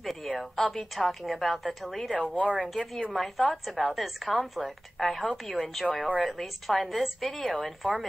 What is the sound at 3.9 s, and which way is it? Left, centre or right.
A woman's voice, centre.